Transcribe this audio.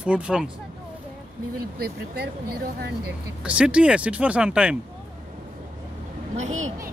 Food from? We will prepare puliroha and get it. Sit here, sit for some time. Mahi.